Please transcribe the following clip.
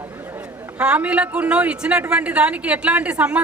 హామీలకు ఇచ్చినటువంటి దానికి ఎట్లాంటి సంబంధం.